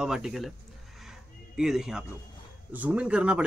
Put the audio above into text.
Article है। ये देखें आप लोग, जूम इन करना पड़ेगा।